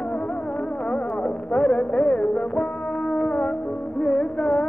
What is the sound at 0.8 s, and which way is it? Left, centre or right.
Music, left.